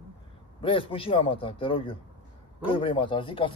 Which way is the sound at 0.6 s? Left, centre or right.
Centre.